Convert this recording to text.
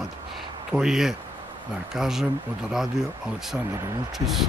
To je, da kažem, odradio Aleksandar Vučić.